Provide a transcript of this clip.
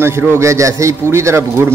शुरू हो गया। जैसे ही पूरी तरह गुड़।